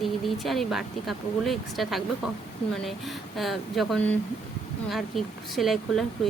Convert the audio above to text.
দিয়ে দিয়েছি। আর এই বাড়তি কাপড়গুলো এক্সট্রা থাকবে, মানে যখন আর কি সেলাই খোলার।